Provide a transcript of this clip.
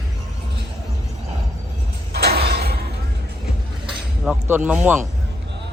ล็อกต้นมะม่วง